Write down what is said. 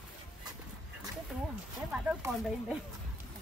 Cái mà đâu còn đấy đấy.